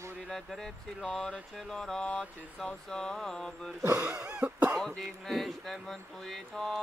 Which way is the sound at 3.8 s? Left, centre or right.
Right.